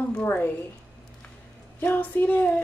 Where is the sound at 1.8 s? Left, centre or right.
Left.